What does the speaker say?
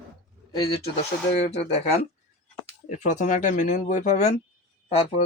এই যে একটু দর্শকদের একটু দেখান, প্রথমে একটা ম্যানুয়াল বই পাবেন, তারপর।